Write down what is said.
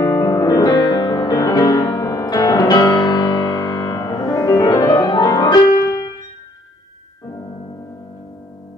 (no speech)